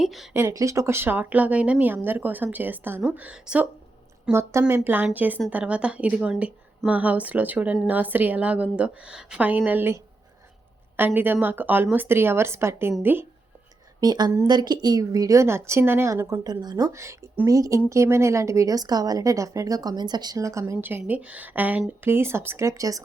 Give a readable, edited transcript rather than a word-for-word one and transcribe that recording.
నేను అట్లీస్ట్ ఒక షార్ట్ లాగైనా మీ అందరి కోసం చేస్తాను. సో మొత్తం మేము ప్లాన్ చేసిన తర్వాత ఇదిగోండి మా హౌస్లో చూడండి నర్సరీ ఎలాగుందో ఫైనల్లీ. అండ్ ఇది మాకు ఆల్మోస్ట్ 3 అవర్స్ పట్టింది. మీ అందరికీ ఈ వీడియో నచ్చిందనే అనుకుంటున్నాను. మీకు ఇంకేమైనా ఇలాంటి వీడియోస్ కావాలంటే డెఫినెట్గా కామెంట్ సెక్షన్లో కమెంట్ చేయండి. And please subscribe చేసుకో.